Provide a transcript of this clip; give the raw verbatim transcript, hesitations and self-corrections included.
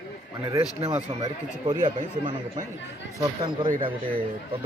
ମାନେ ରେଷ୍ଟ ନେବା ସମୟରେ କିଛି କରିବା ପାଇଁ ସେମାନଙ୍କ ପାଇଁ ସରକାରଙ୍କର ଏଇଟା ଗୋଟେ।